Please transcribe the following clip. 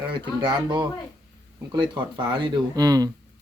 ไปถึงร้านบ่ ผมก็เลยถอดฝานี่ดู อืม